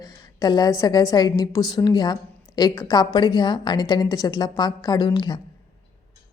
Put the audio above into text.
त्याला सगळ्या साईडनी पुसून घ्या. एक कापड घ्या आणि त्याने त्याच्यातला पाक काढून घ्या.